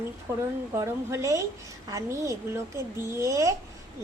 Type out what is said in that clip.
ফোড়ন গরম হলেই আমি এগুলোকে দিয়ে।